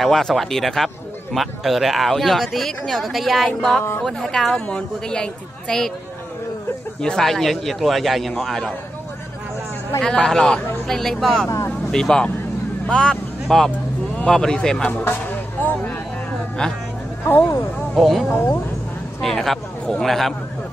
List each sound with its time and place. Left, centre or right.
0.0 s a man's voice: centre
7.0 s a man's voice: centre
10.0 s a man's voice: centre
11.4 s speech: left
11.9 s speech: centre
12.8 s vehicle: centre
14.2 s speech: centre
15.6 s a sound: left
17.2 s speech: left
17.9 s a man's voice: centre
19.2 s a man's voice: centre